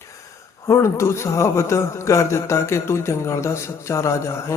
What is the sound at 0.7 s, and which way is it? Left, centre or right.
A man's voice, left.